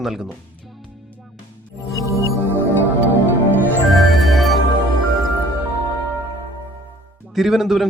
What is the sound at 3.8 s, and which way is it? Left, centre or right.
Music, centre.